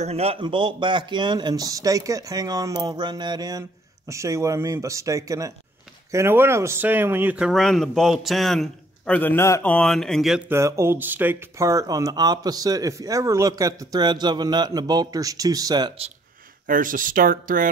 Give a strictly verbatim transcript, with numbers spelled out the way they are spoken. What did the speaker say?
Nut and bolt back in and stake it. Hang on, I'll run that in. I'll show you what I mean by staking it. Okay, now what I was saying, when you can run the bolt in or the nut on and get the old staked part on the opposite, if you ever look at the threads of a nut and a bolt, there's two sets. There's a start thread.